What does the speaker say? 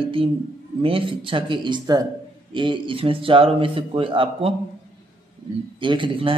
नीति में शिक्षा के स्तर, ये इसमें चारों में से कोई आपको एक लिखना है।